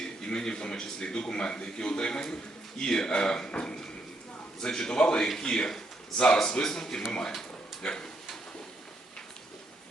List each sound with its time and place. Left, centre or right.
0.0 s a man's voice: centre
4.6 s a man's voice: centre